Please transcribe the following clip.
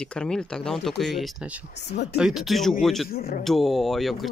Кормили, тогда он только ее есть начал. Смотри, а этот еще хочет. Да, я говорю.